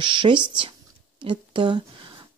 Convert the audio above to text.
6. Это